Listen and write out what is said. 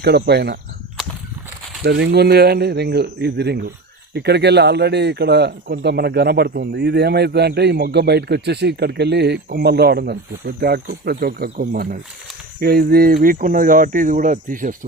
ఇక్కడ పైన రింగ్ ఉంది కదండి, రింగ్, ఇది రింగు. ఇక్కడికి వెళ్ళి ఆల్రెడీ ఇక్కడ కొంత మనకు కనబడుతుంది. ఇది ఏమవుతుందంటే ఈ మొగ్గ బయటకు వచ్చేసి ఇక్కడికి వెళ్ళి కొమ్మలు రావడం జరుగుతుంది, ప్రతి ఆకు ప్రతి ఒక్క కొమ్మ అన్నది. ఇక ఇది వీక్ ఉన్నది కాబట్టి ఇది కూడా తీసేస్తుంది.